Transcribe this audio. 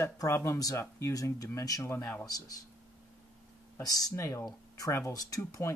Set problems up using dimensional analysis. A snail travels 2.